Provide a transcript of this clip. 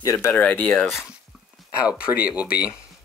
Get a better idea of how pretty it will be.